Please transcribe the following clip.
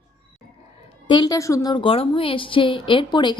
তেলটা সুন্দর গরম হয়ে এসছে। এরপর।